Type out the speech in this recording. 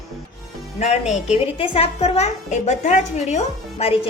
નળને કેવી રીતે સાફ કરવા, એ બધા જ વિડીયો મારી.